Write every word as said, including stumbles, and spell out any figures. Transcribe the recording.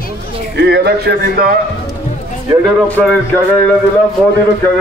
ಈ ಎಲೆಕ್ಷನ್ ಇಂದ ಯಡಿಯೂರಪ್ಪನ ಕೆಳಗಡೆ ಇಳೋದಿಲ್ಲ, ಮೋದಿನೂ ಕೆಳಗಡೆ.